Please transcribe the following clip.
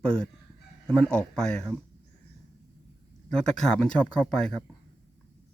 เปิด แล้วมันออกไปครับ แล้วตะขาบมันชอบเข้าไปครับ